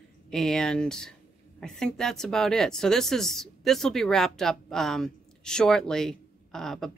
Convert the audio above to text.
And I think that's about it. So this will be wrapped up shortly, but